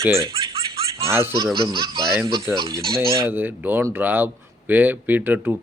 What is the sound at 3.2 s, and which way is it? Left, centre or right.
Speech, right.